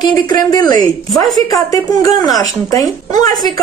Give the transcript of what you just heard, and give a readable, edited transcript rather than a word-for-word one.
De creme de leite. Vai ficar tipo um ganache, não tem? Não vai ficar.